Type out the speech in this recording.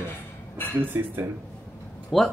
School system. What?